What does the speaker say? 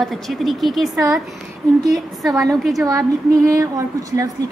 अच्छे तरीके के साथ इनके सवालों के जवाब लिखने हैं और कुछ लफ्ज़।